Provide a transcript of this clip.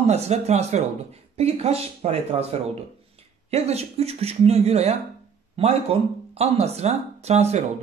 Nassr'a transfer oldu. Peki kaç paraya transfer oldu? Yaklaşık 3,5 milyon euroya Maicon Al Nassr'a transfer oldu.